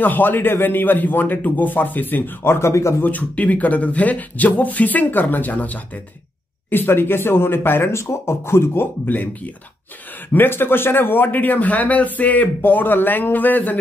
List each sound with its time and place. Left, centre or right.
0.0 s speech: left
2.4 s a man's voice: left
3.0 s speech: left
6.7 s speech: left
10.3 s speech: left